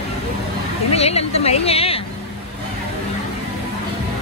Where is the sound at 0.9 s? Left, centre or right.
Centre.